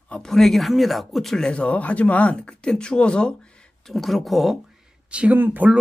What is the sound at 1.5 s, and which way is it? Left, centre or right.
Speech, left.